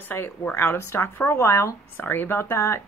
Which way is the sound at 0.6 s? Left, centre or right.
Left.